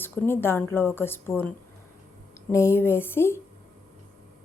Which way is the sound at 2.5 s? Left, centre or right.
Centre.